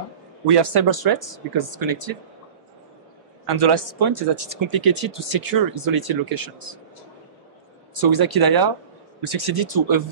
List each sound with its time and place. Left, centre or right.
0.5 s speech: right
3.4 s speech: right
7.9 s speech: right